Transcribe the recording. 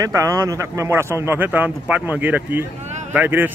90 anos, na comemoração de 90 anos do Padre Mangueira aqui, da Igreja.